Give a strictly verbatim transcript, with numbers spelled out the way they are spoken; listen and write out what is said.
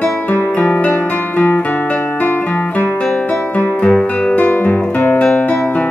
(no speech)